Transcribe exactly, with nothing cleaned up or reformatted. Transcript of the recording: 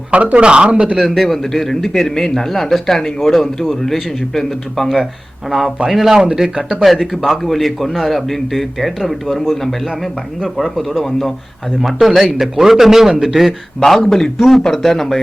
படத்தோட ஆரம்பத்துல இருந்தே வந்துட்டு ரெண்டு பேருமே நல்ல அண்டர்ஸ்டாண்டிங்கோட வந்துட்டு ஒரு ரிலேஷன்ஷிப்ல இருந்துட்டு இருப்பாங்க. ஆனால் ஃபைனலாக வந்துட்டு கட்டப்பா எதுக்கு பாகுபலியை கொன்னாரு அப்படின்ட்டு தேட்டரை விட்டு வரும்போது நம்ம எல்லாமே பயங்கர குழப்பத்தோட வந்தோம். அது மட்டும் இல்லை, இந்த குழப்பமே வந்துட்டு பாகுபலி டூ படத்தை நம்ம.